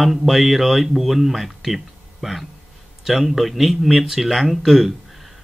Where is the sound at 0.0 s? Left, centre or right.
Centre.